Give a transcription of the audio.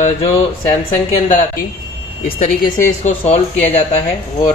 जो सैमसंग के अंदर आती, इस तरीके से इसको सॉल्व किया जाता है। वो।